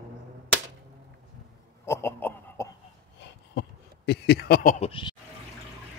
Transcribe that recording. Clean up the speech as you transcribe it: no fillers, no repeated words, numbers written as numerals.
Oh.